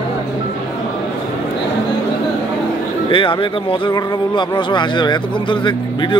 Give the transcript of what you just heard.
এই আমি একটা মজার ঘটনা বলবো, আপনারা সবাই হাসি যাবে। এতক্ষণ ধরে যে ভিডিও।